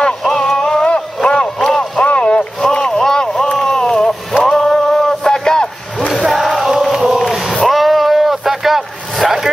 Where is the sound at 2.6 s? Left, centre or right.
Left.